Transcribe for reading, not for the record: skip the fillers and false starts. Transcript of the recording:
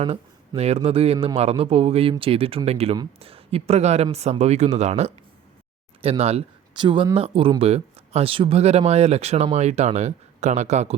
നേർന്നത് എന്ന് മറന്നു പോവുകയും ചെയ്തിട്ടുണ്ടെങ്കിലും ഇപ്രകാരം സംഭവിക്കുന്നതാണ്. എന്നാൽ ചുവന്ന ഉറുമ്പ് അശുഭകരമായ ലക്ഷണമായിട്ടാണ് കണക്കാക്കുന്നത്.